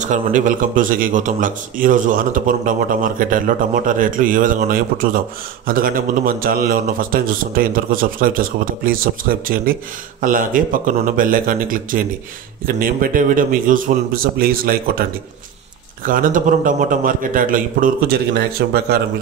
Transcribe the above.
నమస్కారం అండి, welcome to CK Gowtham vlogs. ఈరోజు అనంతపురం టమోటా మార్కెట్ యార్డ్లో టమోటా రేట్లు ఏ విధంగా ఉన్నాయో ఇప్పుడు చూద్దాం. అందుకంటే ముందు మన ఛానల్ ఎవరన్నా ఫస్ట్ టైం చూస్తుంటే ఇంతవరకు సబ్స్క్రైబ్ చేసుకోకపోతే ప్లీజ్ సబ్స్క్రైబ్ చేయండి. అలాగే పక్కన ఉన్న బెల్ ఐకాన్ని క్లిక్ చేయండి. ఇక నేను పెట్టే వీడియో మీకు యూస్ఫుల్ అనిపిస్తే ప్లీజ్ లైక్ కొట్టండి. ఇక అనంతపురం టమోటా మార్కెట్ యార్డ్లో ఇప్పటి వరకు జరిగిన యాక్షన్ ప్రకారం.